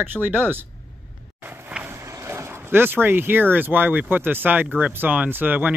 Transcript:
Actually does. This right here is why we put the side grips on, so that when